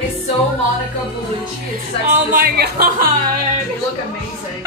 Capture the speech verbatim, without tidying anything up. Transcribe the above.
It's so Monica Bellucci. It's sexy. Oh my god. You look amazing.